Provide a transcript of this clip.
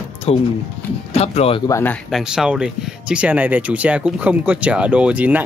Thùng thấp rồi các bạn này. Đằng sau thì chiếc xe này thì chủ xe cũng không có chở đồ gì nặng.